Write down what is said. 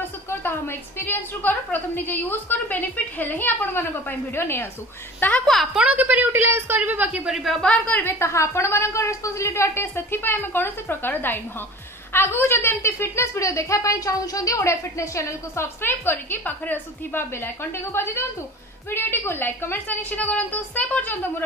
ପ୍ରସ୍ତୁତ କରୁ, ତାହା ଆମ ଏକ୍ସପିରିଏନ୍ସରୁ କରୁ, ପ୍ରଥମେ ନିଜେ ୟୁଜ୍ କରୁ, ବେନିଫିଟ୍ ହେଲେ ହିଁ ଆପଣମାନଙ୍କ ପାଇଁ ଭିଡ଼ିଓ ନେଇ ଆସୁ। ତାହାକୁ ଆପଣ କିପରି ୟୁଟିଲାଇଜ କରିବେ ବା କିପରି ବ୍ୟବହାର କରିବେ, ତାହା ଆପଣମାନଙ୍କ ରେସ୍ପନ୍ସିବିଲିଟି ଅଟେ। ସେଥିପାଇଁ ଆମେ କୌଣସି ପ୍ରକାର ଦାୟୀ ନୁହଁ। ଆଗକୁ ଯଦି ଏମିତି ଫିଟନେସ୍ ଭିଡ଼ିଓ ଦେଖିବା ପାଇଁ ଚାହୁଁଛନ୍ତି, ଓଡ଼ିଆ ଫିଟନେସ୍ ଚ୍ୟାନେଲକୁ ସବସ୍କ୍ରାଇବ କରିକି ପାଖରେ ଆସୁଥିବା ବେଲ୍ ଆଇକନ୍ଟିକୁ ବଜାଇ ଦିଅନ୍ତୁ। ଭିଡ଼ିଓଟିକୁ ଲାଇକ୍, କମେଣ୍ଟ ନିଶ୍ଚିତ କରନ୍ତୁ। ସେ ପର୍ଯ୍ୟନ୍ତ ମୁଁ।